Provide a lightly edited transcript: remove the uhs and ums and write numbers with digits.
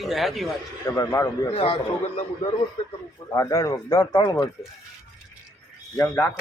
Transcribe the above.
સાચી વાત છે. કે ભાઈ મારો બે આ છોકરો. સોગંદનામું દર વખતે કરવું પડે? આ દર વખત, દર 3 વર્ષે જેમ દાખલો.